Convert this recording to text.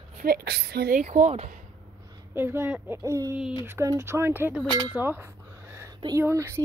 Fix the quad. He's going to try and take the wheels off, but you want to see.